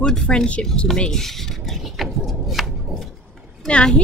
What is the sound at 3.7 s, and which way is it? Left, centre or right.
Speech, centre.